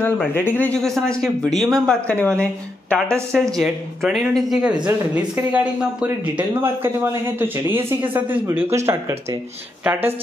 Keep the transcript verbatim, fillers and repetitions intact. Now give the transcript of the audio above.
Multi degree education. आज के video में हम बात करने वाले हैं Tata steel jet twenty twenty three का रिजल्ट रिलीज के रिगार्डिंग में हम पूरी डिटेल में बात करने वाले हैं। तो चलिए इसी के साथ इस वीडियो को स्टार्ट करते हैं। टाटा।